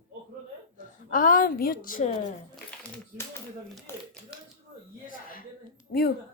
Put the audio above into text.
아, 뮤츠. 뮤.